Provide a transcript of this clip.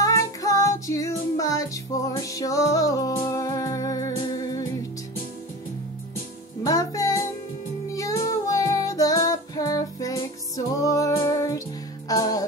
I called you much for short. Muffin, you were the perfect sort. A